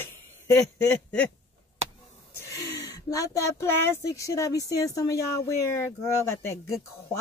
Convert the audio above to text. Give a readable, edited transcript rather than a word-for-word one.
Not that plastic shit I be seeing some of y'all wear. Girl, got that good quality.